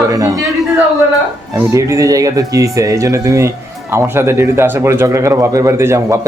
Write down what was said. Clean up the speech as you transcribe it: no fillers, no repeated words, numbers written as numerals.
করি না। ডিউটিতে যাবো না। আমি ডিউটিতে জায়গা তো কি হয়েছে, এই জন্য তুমি আমার সাথে ডিউটিতে আসার পরে ঝগড়া করো, বাপের বাড়িতে যাবো, বাপের।